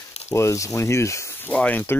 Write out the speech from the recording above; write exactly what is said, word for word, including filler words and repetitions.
was when he was flying through.